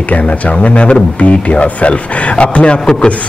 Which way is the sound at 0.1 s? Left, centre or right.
Left.